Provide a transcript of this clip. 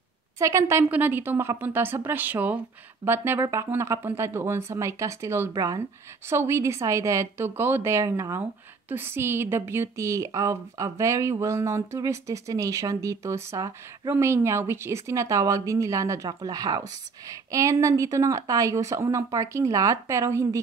Second time ko na dito makapunta sa Brasov, but never pa akong nakapunta doon sa may Castelul Bran. So we decided to go there now to see the beauty of a very well-known tourist destination dito sa Romania, which is tinatawag din nila na Dracula House. And nandito na nga tayo sa unang parking lot, pero hindi